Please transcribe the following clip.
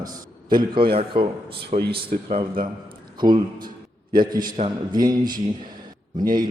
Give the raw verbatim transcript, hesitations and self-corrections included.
Tylko jako swoisty, prawda, kult jakiejś tam więzi mniej.